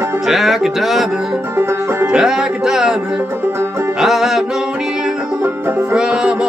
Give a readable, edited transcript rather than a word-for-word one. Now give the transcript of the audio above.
Jack of Diamonds, Jack of Diamonds, I've known you from